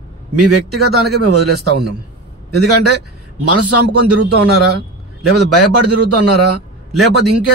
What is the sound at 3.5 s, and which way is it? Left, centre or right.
Speech, right.